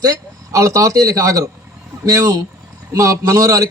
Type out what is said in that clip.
వాళ్ళ తాతయ్యలకి ఆగరు. మేము మా మనవరాలికి.